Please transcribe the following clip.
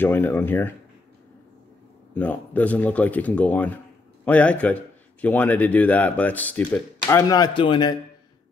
Join it on here. No, doesn't look like it can go on. Oh yeah, I could if you wanted to do that, but that's stupid. I'm not doing it.